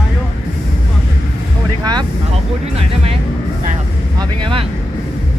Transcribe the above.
สวัสดีครับ ขอคุยด้วยหน่อยได้ไหม ได้ครับ เอาเป็นไงบ้าง?